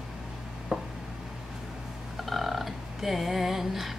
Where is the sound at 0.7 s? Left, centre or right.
Centre.